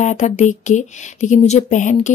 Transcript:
आया था देख के, लेकिन मुझे पहन के।